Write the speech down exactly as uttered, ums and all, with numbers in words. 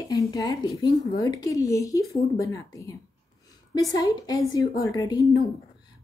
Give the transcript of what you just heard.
Entire living world के लिए ही food बनाते हैं। Beside, as you already know.